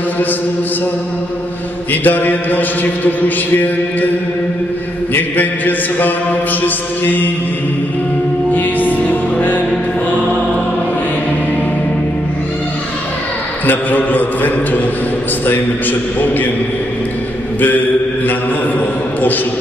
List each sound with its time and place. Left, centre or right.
1.9 s mantra: left
5.1 s mantra: left
8.5 s music: left
13.7 s mantra: left